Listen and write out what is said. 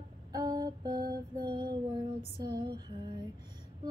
Above the world so high.